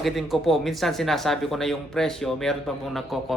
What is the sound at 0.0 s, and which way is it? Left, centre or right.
Speech, centre.